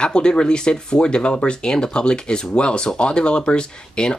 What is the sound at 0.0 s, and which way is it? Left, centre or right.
Speech, left.